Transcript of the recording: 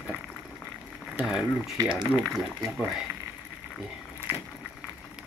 Ta lu chia lu na na boy.